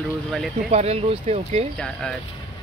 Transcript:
रोज वाले थे। 2 पार्लर रोज थे, ओके।